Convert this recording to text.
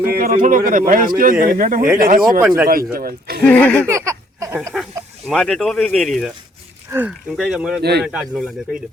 તુકારો થોડો કરે, ભાઈ કહેવાય ને, મેડમ હું કે હાચી વાત હેડેથી ઓપન છે, ભાઈ રાખ્યું કહેવાય. છે. માથે ટોપી પહેરી છે. એમ કહી દે, મરદ મને ટાઢ ન લાગે, કહી દે.